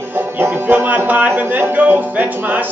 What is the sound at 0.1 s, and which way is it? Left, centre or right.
Speech, right.